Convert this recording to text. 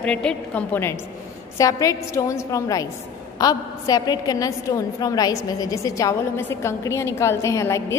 Separated components. Separate stones from rice. अब separate करना stone from rice में से, जैसे चावलों में से कंकड़ियाँ निकालते हैं लाइक this.